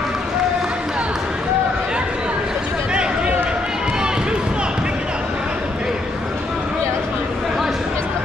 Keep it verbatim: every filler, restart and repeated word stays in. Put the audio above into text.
Yeah, that's fine.